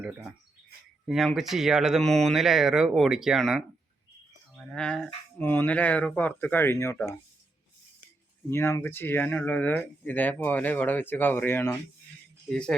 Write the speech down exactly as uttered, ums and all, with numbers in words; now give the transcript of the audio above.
കേട്ടോ. ഇനി നമുക്ക് ചെയ്യാനുള്ളത് മൂന്ന് ലെയർ ഓടിക്കുകയാണ്. അങ്ങനെ മൂന്ന് ലെയർ പുറത്ത് കഴിഞ്ഞു കേട്ടോ. ഇനി നമുക്ക് ചെയ്യാനുള്ളത് ഇതേപോലെ ഇവിടെ വെച്ച് കവർ ചെയ്യണം. ഈ.